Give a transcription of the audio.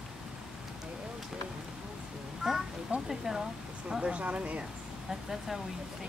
A-L-J. Don't take that off. There's not an S. That's how we.